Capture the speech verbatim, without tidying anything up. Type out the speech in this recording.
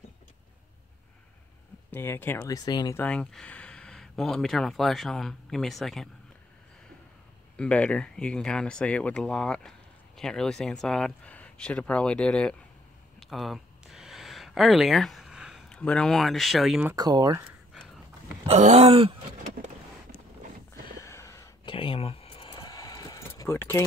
Yeah, I can't really see anything. Won't let me turn my flash on. Give me a second. Better. You can kinda see it with the light. Can't really see inside. Should have probably did it uh, earlier. But I wanted to show you my car. Um. Okay, I'm gonna put the key.